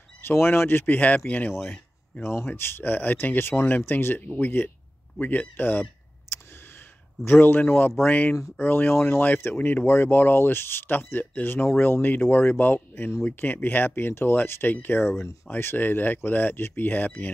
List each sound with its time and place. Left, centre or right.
0.2 s speech: left
2.2 s speech: left
7.2 s speech: left